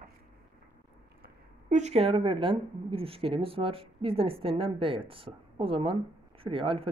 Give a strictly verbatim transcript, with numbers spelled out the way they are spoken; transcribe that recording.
Üç kenarı verilen bir üçgenimiz var. Bizden istenilen B açısı. O zaman şuraya alfa.